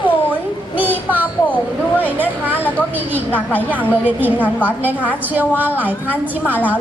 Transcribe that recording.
หมุนมีปลาโป่งด้วยนะคะ แล้วก็มีอีกหลากหลายอย่างเลยในทีมงานวัดนะคะ เชื่อว่าหลายท่านที่มาแล้ว